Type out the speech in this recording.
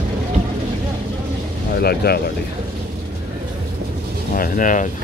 هاي la gare هذه، هاي هنا.